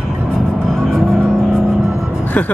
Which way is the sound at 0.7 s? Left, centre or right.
Centre.